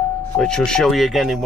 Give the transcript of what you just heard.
which we'll show you again in